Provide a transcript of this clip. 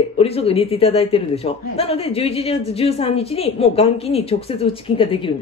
お利息入れていただいてるでしょ。はい。なので、11月13日にもう元金に直接内金ができるんです。